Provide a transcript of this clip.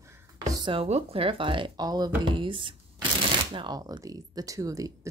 So we'll clarify all of these, not all of these, the two of the